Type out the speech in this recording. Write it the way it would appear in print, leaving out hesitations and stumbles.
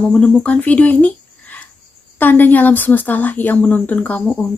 Menemukan video ini, tandanya alam semesta lah yang menuntun kamu.